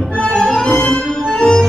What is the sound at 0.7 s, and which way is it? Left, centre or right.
Music, left.